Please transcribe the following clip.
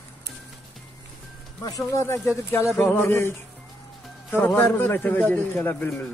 Maşınlarla gedib gələ bilmirik. Uşaqlarımız məktəbə gedib gələ bilmirlər.